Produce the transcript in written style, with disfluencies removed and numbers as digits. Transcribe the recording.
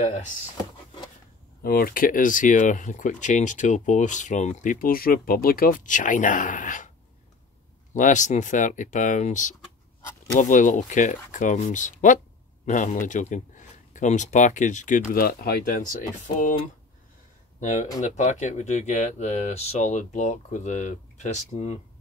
Yes, our kit is here, a quick change toolpost from People's Republic of China. Less than £30. Lovely little kit comes. What? No, I'm only joking. Comes packaged good with that high density foam. Now in the packet we do get the solid block with the piston.